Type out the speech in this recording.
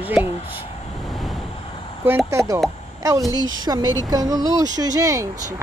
Gente, quanta dó. É o lixo americano luxo, gente.